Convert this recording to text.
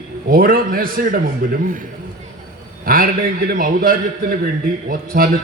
ഓരോ മേശയുടെ മുമ്പിലും ആരുടെയെങ്കിലും ഔദാര്യത്തിന് വേണ്ടി ഓച്ചാനിച്ച്.